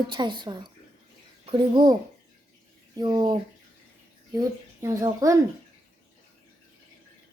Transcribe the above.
차 있어요. 그리고 요 녀석은.